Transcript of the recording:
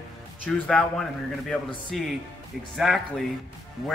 Choose that one and you're gonna be able to see exactly where.